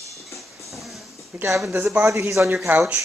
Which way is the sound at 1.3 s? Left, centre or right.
Centre.